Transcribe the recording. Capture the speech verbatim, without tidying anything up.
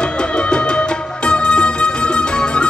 (no speech)